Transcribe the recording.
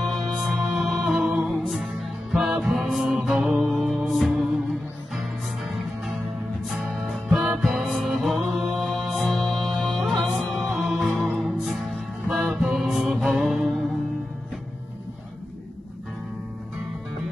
Purple Homes, Purple Homes, Purple Homes.